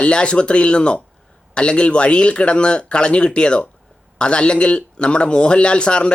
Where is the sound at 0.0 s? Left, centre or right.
Left.